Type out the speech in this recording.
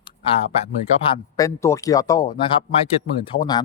89,000 เป็นตัวเกียร์ออโต้นะครับ ไมล์70,000 เท่านั้น